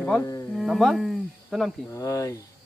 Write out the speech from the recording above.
বল, নাম বল, তোর নাম কি?